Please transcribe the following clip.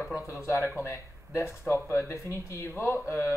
Pronto da usare come desktop definitivo.